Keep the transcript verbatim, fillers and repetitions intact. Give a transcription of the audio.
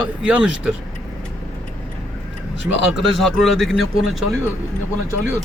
Yanlıştır. Şimdi arkadaş haklı olarak ne korna çalıyor, ne korna çalıyor.